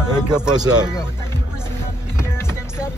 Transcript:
¿Qué ha pasado?